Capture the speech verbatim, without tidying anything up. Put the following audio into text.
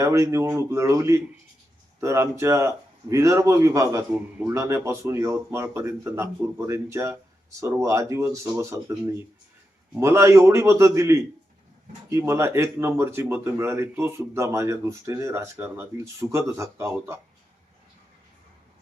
ज्यावेळी निवडणूक लढवली तर आमच्या विदर्भ विभागातून बुलढाण्यापासून यवतमाळपर्यंत, नागपूरपर्यंतच्या सर्व आजीवन सभासदांनी मला एवढी मतं दिली की मला एक नंबरची मतं मिळाली. तो सुद्धा माझ्या दृष्टीने राजकारणातील सुखद धक्का होता.